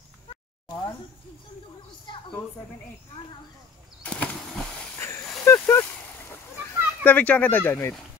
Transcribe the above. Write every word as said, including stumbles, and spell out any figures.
One, two, seven, eight. Te, picture kita dyan, wait.